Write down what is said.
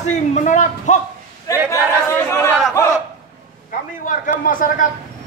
Menolak hoax. Deklarasi menolak hoax. Kami warga masyarakat.